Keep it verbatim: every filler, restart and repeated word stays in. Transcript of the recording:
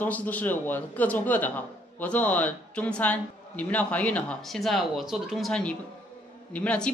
东西都是我各做各的哈。我做中餐，你们俩怀孕了哈。现在我做的中餐，你你们俩基。